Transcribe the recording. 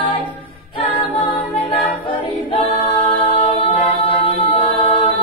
Come on, let our body.